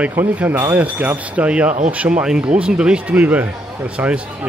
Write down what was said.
Bei Conny Canarias gab es da ja auch schon mal einen großen Bericht drüber. Das heißt,